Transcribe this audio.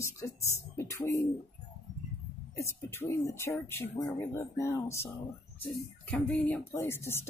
It's between the church and where we live now, so it's a convenient place to stay.